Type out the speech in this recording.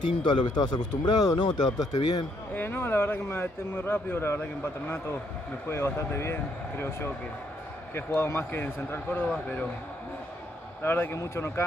Distinto a lo que estabas acostumbrado, ¿no? ¿Te adaptaste bien? No, la verdad que me adapté muy rápido, la verdad que en Patronato me fue bastante bien, creo yo que he jugado más que en Central Córdoba, pero la verdad que mucho no cambia.